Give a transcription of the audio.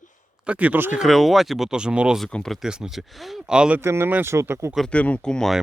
Такі трошки кривуваті, бо теж морозиком притиснуті. Але тим не менше, отаку картинку маємо.